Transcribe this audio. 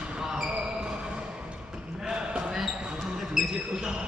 他们在准备接客。